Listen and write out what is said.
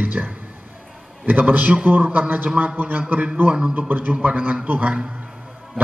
Gereja. Kita bersyukur karena jemaat punya kerinduan untuk berjumpa dengan Tuhan.